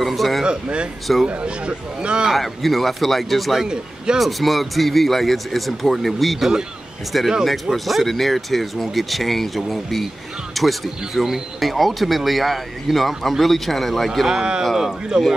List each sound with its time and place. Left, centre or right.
0.0 s a sound: centre
0.5 s speech: right
2.3 s speech: centre
3.5 s speech: centre
4.2 s speech: centre
14.2 s speech: centre
14.6 s speech: centre